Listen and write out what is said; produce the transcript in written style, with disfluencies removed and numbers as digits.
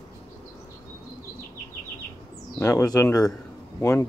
That was under one